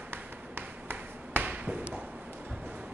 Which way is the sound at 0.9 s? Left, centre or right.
Right.